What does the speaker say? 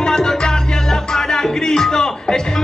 Adorar y alabar a Cristo.